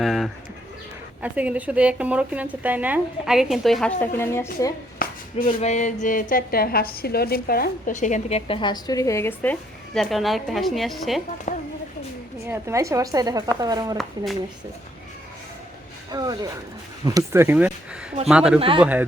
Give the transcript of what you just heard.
আজকে কিন্তু শুধু একটা মোরগ কিনে আনছে তাই না, আগে কিন্তু ওই হাঁসটা কিনে নিয়ে আসছে। রুবেল ভাইয়ের যে চারটা হাঁস ছিল ডিম পাড়া, তো সেখান থেকে একটা হাঁস চুরি হয়ে গেছে, যার কারণে আরেকটা হাঁস নিয়ে আসছে। তুমি এসে বর্ষায় দেখো কত বড় মোরগ কিনে নিয়ে আসছে। মুস্তাকিমের মাথার উপর বহায়।